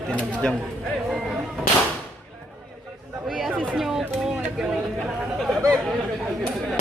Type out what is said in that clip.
Tinagjang. Uy, assist niyo ako. Oh my God.